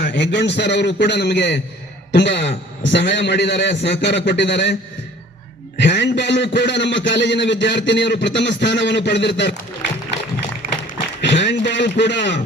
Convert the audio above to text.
ಹೆಗ್ಗಣ್ sir ಅವರು ಕೂಡ ನಮಗೆ ತುಂಬಾ ಸಹಾಯ ಮಾಡಿದ್ದಾರೆ, ಸಹಕಾರ ಕೊಟ್ಟಿದ್ದಾರೆ. ಹ್ಯಾಂಡ್ ಬಾಲು ಕೂಡ ನಮ್ಮ ಕಾಲೇಜಿನ ವಿದ್ಯಾರ್ಥಿನಿಯರು ಪ್ರಥಮ ಸ್ಥಾನವನ್ನು ಪಡೆದಿರ್ತಾರೆ. ಹ್ಯಾಂಡ್ ಬಾಲ್ ಕೂಡ.